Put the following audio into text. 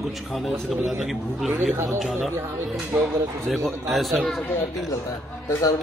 कुछ खाना जैसे कि बताया था कि भूख लग रही है बहुत ज़्यादा। देखो ऐसा।